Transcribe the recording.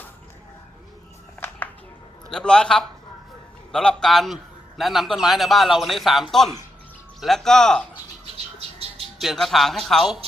เรียบร้อยครับ สำหรับการแนะนำต้นไม้ในบ้านเราวันนี้3ต้น และก็ เปลี่ยนกระถางให้เขา